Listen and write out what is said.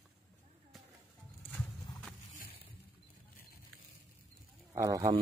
Alhamdulillah.